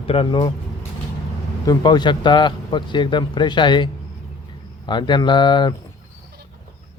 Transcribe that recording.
मित्रांनो, तुम्ही पाहू शकता, पक्षी एकदम फ्रेश आहे आणि त्यांना.